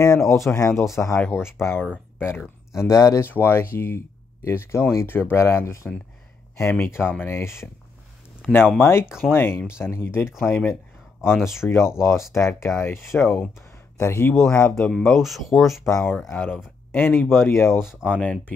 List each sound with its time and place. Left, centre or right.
0.0 s speech: left
2.8 s speech: left
3.3 s speech: left
8.4 s speech: left
14.8 s speech: centre
16.3 s speech: left